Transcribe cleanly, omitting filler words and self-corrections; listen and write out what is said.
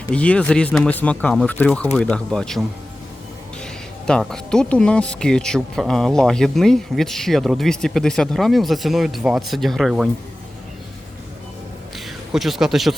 Є з різними смаками в трьох видах бачу. Так, тут у нас кетчуп лагідний від Щедро 250 грамів за ціною 20 гривень. Хочу сказати, що